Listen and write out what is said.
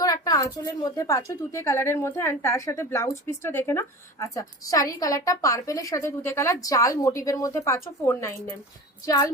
একটা আঁচলের মধ্যে পাচ্ছ তুতে কালারের মধ্যে, অ্যান্ড তার সাথে ব্লাউজ পিসটা দেখে নাও। আচ্ছা, শাড়ির কালারটা পার্পেলের সাথে তুতে কালার, জাল মোটিভের মধ্যে পাচ্ছ 499, জাল।